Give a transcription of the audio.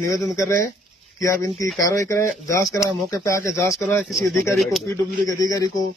निवेदन कर रहे हैं कि आप इनकी कार्रवाई करें, जांच कराएं, मौके पे आके जांच करवाएं, किसी अधिकारी को, पीडब्ल्यूडी के अधिकारी को।